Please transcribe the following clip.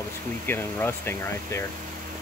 The squeaking and rusting right there.